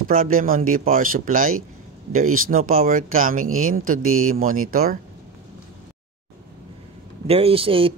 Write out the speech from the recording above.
Problem on the power supply. There is no power coming in to the monitor. There is a